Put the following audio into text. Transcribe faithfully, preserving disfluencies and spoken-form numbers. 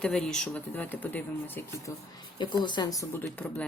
Вирішувати. Давайте подивимося, які то, якого сенсу будуть проблеми.